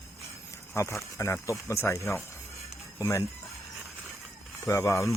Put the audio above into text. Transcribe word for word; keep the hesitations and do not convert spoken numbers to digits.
เอาผักอันนั้นตบมันใส่พี่น้อง บ่แม่น เพื่อว่ามัน